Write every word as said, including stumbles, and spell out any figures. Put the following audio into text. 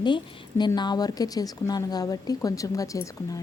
నేను నా వరకే చేసుకున్నాను కాబట్టి కొంచెంగా చేసుకున్నాను.